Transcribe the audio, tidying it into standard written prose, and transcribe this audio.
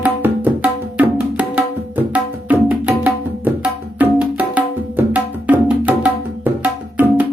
(no speech)